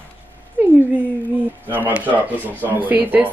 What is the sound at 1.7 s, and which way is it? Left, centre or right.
Speech, right.